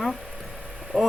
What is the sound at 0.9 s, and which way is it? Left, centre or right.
Speech, left.